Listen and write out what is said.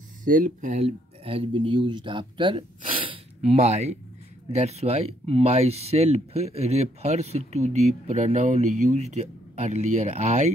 Self has been used after my. That's why myself refers to the pronoun used earlier, I.